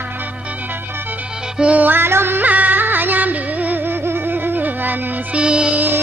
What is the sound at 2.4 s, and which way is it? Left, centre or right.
Music, right.